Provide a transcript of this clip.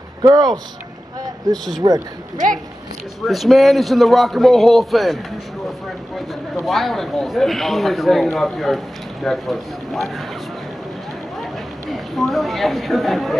Girls, this is Rick. Rick. This man is in the Rock and Roll Hall of Fame. The Violin Hall of Fame. He's hanging off your necklace. What? Really?